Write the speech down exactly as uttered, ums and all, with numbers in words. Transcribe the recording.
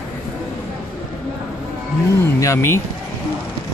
Mmm, yummy.